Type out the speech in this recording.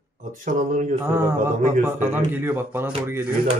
Atış alanlarını gösteriyor. Bak, adamı Aa, bak bak bak, gösteriyor. adam geliyor bak, bana doğru geliyor. Bir.